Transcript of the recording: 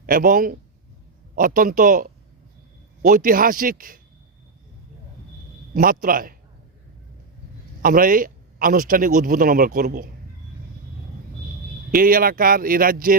এবং অত্যন্ত ঐতিহাসিক মাত্রায় আমরা এই আনুষ্ঠানিক উদ্বোধন আমরা করব। এই এলাকার, এই রাজ্যের।